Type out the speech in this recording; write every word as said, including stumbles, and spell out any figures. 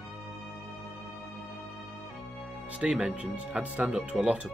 Steam engines had to stand up to a lot of